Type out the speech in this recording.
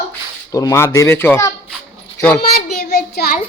তোর মা দেবে, চ চল। তোমার দেবে, চল।